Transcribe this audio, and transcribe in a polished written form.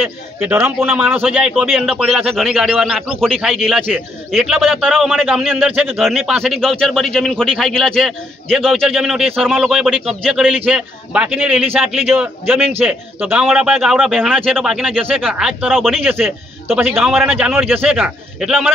કે ધરમપુરના માણસો જાય તો બી અંદર પડેલા છે ઘણી ગાડીવાળાને, આટલું ખોટી ખાઈ ગયેલા છે. એટલા બધા તળાવ અમારે ગામની અંદર છે કે ઘરની પાસેની ગૌચર બધી જમીન ખોટી ખાઈ ગયેલા છે. જે ગૌચર જમીન હતી શર્મા લોકોએ બધી કબજે કરેલી છે, બાકીની રેલી છે આટલી જમીન છે. તો ગામવાળા પાસે ગાવડા ભેહણા છે તો બાકીના જશે કાં? આ જ તળાવ બની જશે તો પછી ગામવાળાના જાનવર જશે કાં? એટલે અમારે.